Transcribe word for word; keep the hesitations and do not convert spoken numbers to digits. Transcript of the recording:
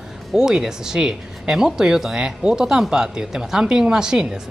多いですし、えもっと言うとね、オートタンパーって言って、まあ、タンピングマシーンです。